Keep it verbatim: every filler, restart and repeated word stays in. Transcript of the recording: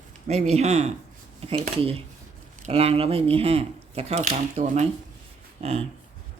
ไม่มีห้าใครสี่ ตารางเราไม่มีห้าจะเข้าสามตัวไหม อ่า